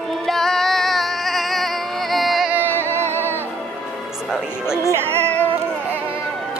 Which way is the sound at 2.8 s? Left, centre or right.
Right.